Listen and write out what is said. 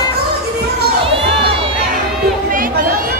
Gitu ya. Padahal dia.